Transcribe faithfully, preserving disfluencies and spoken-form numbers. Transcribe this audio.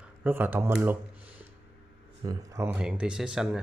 Rất là thông minh luôn. Ừ, không hiện tia sét xanh nha.